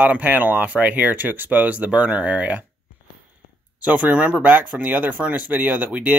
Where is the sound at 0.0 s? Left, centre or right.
Centre.